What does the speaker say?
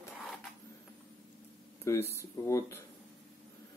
То есть вот.